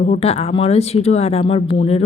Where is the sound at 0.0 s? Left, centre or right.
Left.